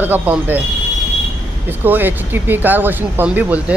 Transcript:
का पंप है, इसको HTP car washing pump भी बोलते हैं।